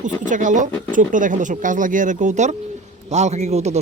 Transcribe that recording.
কুচকুচা কালো চোখটা দেখেন দর্শক, কাজ লাগিয়ে কবুতর, লাল খাকি কবুতর।